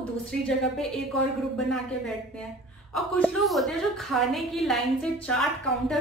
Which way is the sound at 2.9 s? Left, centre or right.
Centre.